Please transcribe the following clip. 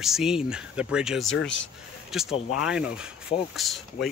Seen the bridges, there's just a line of folks waiting.